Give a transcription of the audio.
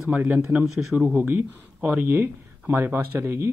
हमारी लेंथेनम से शुरू होगी और ये हमारे पास चलेगी